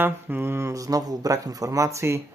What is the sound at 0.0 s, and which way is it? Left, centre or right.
Speech, right.